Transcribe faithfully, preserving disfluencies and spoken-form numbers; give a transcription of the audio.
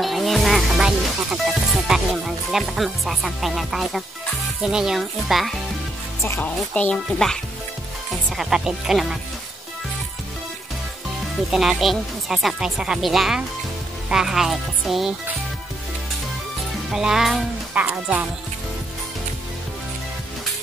Ayan mga kabady, tapos na tayo maglaba, magsasampay na tayo. Yun na yung iba, tsaka ito yung iba. Yung sa kapatid ko naman. Dito natin isasampay sa kabilang bahay kasi walang tao dyan.